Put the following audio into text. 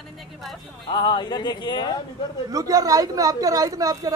हाँ हाँ, इधर देखिए। लुक यार, राइट में, आपके राइट में, आपके।